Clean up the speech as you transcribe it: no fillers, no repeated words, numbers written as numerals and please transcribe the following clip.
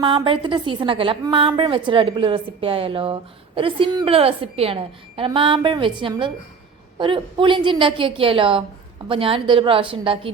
മാമ്പഴത്തിന്റെ സീസണൊക്കെ അല്ലേ, അപ്പം മാമ്പഴം വെച്ചൊരു അടിപൊളി റെസിപ്പി ആയാലോ. ഒരു സിമ്പിൾ റെസിപ്പിയാണ്. കാരണം മാമ്പഴം വെച്ച് നമ്മൾ ഒരു പുളിയിഞ്ചി ഉണ്ടാക്കി നോക്കിയാലോ. അപ്പോൾ ഞാനിതൊരു പ്രാവശ്യം ഉണ്ടാക്കി.